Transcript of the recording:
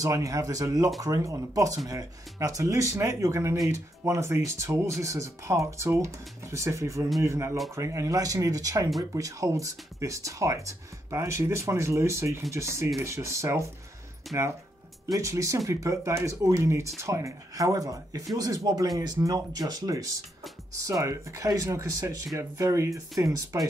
Design you have, there's a lock ring on the bottom here. Now to loosen it, you're going to need one of these tools. This is a park tool specifically for removing that lock ring, and you'll actually need a chain whip which holds this tight. But actually this one is loose, so you can just see this yourself. Now, literally simply put, that is all you need to tighten it. However, if yours is wobbling, it's not just loose. So occasionally on cassettes you get very thin space.